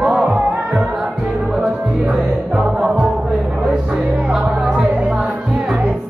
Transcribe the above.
Girl, I feel what you're feeling. No more hoping and wishing. I'm gonna take my keys.